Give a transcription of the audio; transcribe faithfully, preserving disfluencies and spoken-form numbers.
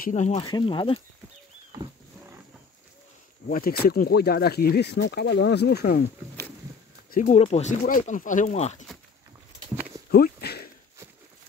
Nós não achamos nada. Vai ter que ser com cuidado aqui, viu? Senão o cabo lança no chão. Segura, pô. Segura aí pra não fazer um arte. Ui.